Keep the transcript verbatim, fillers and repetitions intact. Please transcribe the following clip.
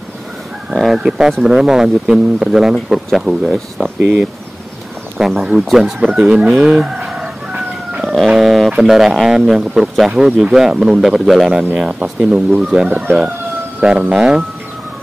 Uh, kita sebenarnya mau lanjutin perjalanan ke Puruk Cahu guys, tapi karena hujan seperti ini, eh, kendaraan yang ke Puruk Cahu juga menunda perjalanannya, pasti nunggu hujan reda karena.